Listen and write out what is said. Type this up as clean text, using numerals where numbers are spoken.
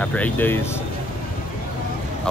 After 8 days, I